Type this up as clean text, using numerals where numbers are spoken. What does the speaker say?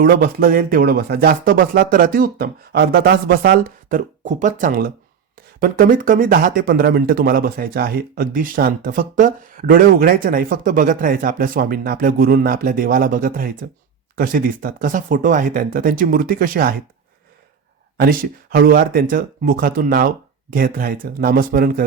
जेवढं बसलं जाईल तेवढं बसा. जास्त बसला तर अतिउत्तम, अर्धा तास बसाल तर खूपच चांगलं, पण कमीत कमी 10 ते 15 मिनिटं तुम्हाला बसायचं आहे अगदी शांत. फक्त डोळे उघडायचे नाही, फक्त बघत राहायचं आपल्या स्वामींना, आपल्या गुरूंना, आपल्या देवाला बघत राहायचं, कसे दिसतात, कसा फोटो आहे त्यांचा, त्यांची मूर्ती कशी आहेत, आणि हळूवार त्यांच्या मुखातून नाव घेत राहायचं, नामस्मरण करत.